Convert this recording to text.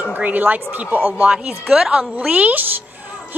And greet. He likes people a lot. He's good on leash.